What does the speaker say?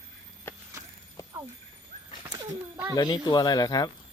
แล้วนี่ตัวอะไรเหรอครับ